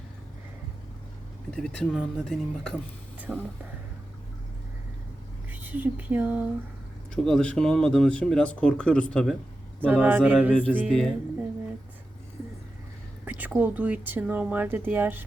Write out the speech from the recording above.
Bir de bir tırnağında deneyeyim bakalım. Tamam. Küçücük ya. Çok alışkın olmadığımız için biraz korkuyoruz tabi. Balığa zarar veririz diye. Evet. Küçük olduğu için normalde diğer